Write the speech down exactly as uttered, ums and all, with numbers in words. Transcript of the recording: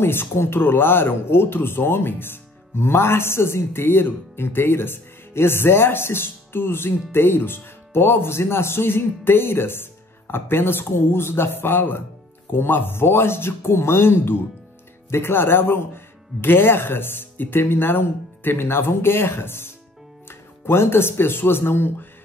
Homens controlaram outros homens, massas inteiro, inteiras, exércitos inteiros, povos e nações inteiras, apenas com o uso da fala, com uma voz de comando. Declaravam guerras e terminaram, terminavam guerras. Quantas pessoas não